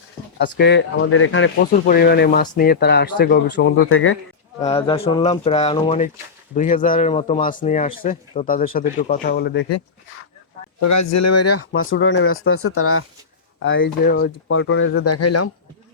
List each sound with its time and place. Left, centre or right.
0.3 s speech: left
4.6 s speech: centre
10.8 s speech: left